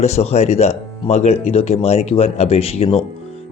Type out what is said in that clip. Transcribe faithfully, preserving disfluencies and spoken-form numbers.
സ്വകാര്യത മകൾ ഇതൊക്കെ മാനിക്കുവാൻ അപേക്ഷിക്കുന്നു.